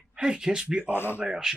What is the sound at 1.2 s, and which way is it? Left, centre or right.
Speech, centre.